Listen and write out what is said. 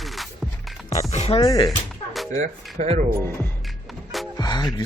아, 칼. 잭 스패로우. 아,